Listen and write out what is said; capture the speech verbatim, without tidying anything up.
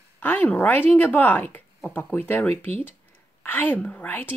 I am riding a bike. Opakujte, repeat. I am riding.